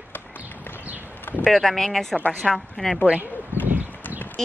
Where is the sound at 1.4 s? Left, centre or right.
Centre.